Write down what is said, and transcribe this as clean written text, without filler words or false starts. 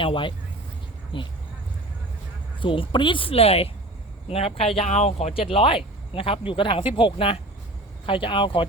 เอาไว้ นี่ สูงปรี๊ดเลย นะครับ ใครจะเอาขอ700นะครับ อยู่กระถาง16นะ ใครจะเอาขอ